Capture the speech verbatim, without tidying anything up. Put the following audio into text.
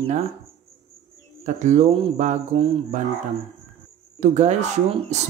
Na tatlong bagong bantam. Ito guys yung